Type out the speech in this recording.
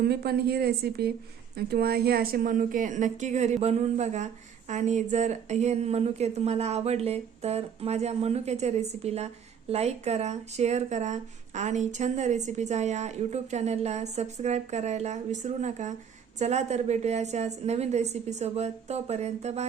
तुम्ही पण ही रेसिपी किंवा हे असे मनुके नक्की घरी बनवून बघा आणि जर हे मनुके तुम्हाला आवडले तर माझ्या मनुक्याच्या रेसिपीला लाईक करा, शेअर करा आणि छंद रेसिपीचा या यूट्यूब चॅनलला सबस्क्राईब करायला विसरू नका. चला तर भेटूया अशाच नवीन रेसिपीसोबत, तोपर्यंत बाय.